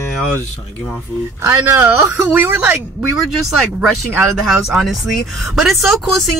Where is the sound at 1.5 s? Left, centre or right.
Right.